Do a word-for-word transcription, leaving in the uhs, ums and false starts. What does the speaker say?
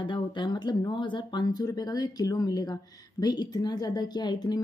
होता है, मतलब नौ हज़ार पाँच सौ रुपये का तो एक किलो मिलेगा। भाई इतना ज़्यादा क्या है, इतने में।